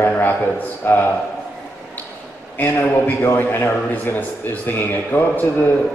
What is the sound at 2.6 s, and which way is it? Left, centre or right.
A man's voice, left.